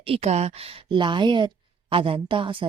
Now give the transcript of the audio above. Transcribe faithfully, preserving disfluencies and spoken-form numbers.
ఇక లాయర్ అదంతా.